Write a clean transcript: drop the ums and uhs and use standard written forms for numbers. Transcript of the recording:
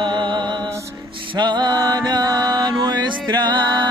Sana nuestra.